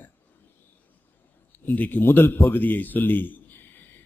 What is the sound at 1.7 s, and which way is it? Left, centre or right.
A man's voice, left.